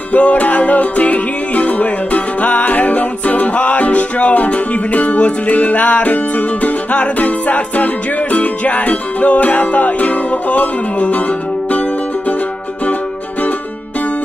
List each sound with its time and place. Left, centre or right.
0.1 s music: left